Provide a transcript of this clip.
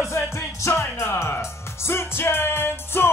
Representing China, Siqian.